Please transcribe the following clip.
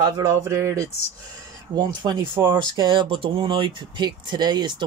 Have it over there, it's 1/24 scale, but the one I picked today is the